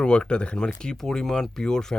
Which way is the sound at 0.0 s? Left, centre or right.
Centre.